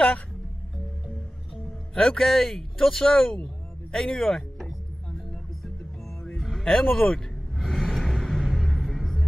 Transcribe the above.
Dag. Oké, tot zo. 1 uur. Helemaal goed.